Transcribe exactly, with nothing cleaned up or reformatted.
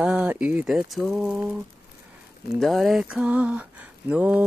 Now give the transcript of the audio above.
ないでと誰かの。